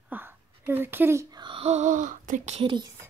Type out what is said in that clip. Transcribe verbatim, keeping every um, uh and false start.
Oh, there's a kitty. Oh, the kitties.